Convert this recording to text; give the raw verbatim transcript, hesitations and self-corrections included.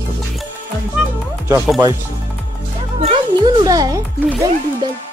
Choco bites. बहुत new noodle है, noodle doodle.